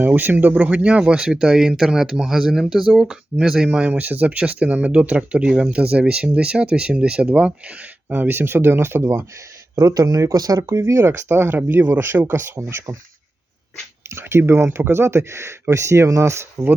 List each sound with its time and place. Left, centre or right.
0.0 s speech: right; by 3.7 s centre
3.7 s speech: right
8.1 s speech: right
9.7 s speech: right
11.0 s speech: right
14.1 s speech: right